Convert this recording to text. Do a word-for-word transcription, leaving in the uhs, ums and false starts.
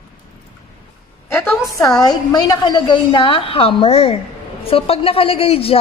Etong side, may nakalagay na hammer. So, pag nakalagay dyan,